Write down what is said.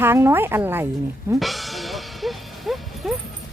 ช้างน้อยอะไรเนี่ยหึ